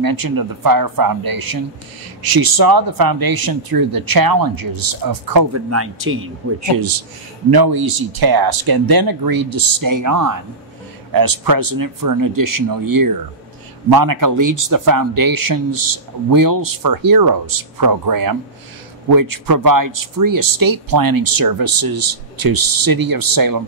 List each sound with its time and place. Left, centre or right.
0.0 s speech: right
5.7 s speech: right
6.6 s speech: right